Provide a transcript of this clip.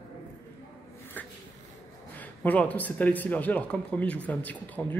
Bonjour à tous, c'est Alexis Berger. Alors comme promis, je vous fais un petit compte rendu.